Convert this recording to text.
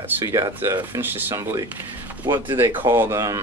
So you got the finished assembly. What do they call them?